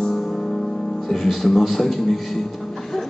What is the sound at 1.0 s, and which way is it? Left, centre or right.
Music, centre.